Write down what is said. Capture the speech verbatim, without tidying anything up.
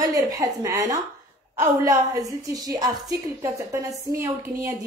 اللي ربحات معنا، أو لا عزلتي شي article كتعطينا السمية والكنية.